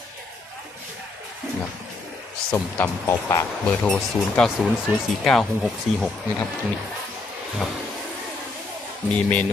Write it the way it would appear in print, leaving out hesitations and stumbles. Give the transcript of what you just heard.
นะครับ ส้มตำเป่าปากเบอร์โทร 0900496646 นะครับตรงนี้ นะครับ มีเมนู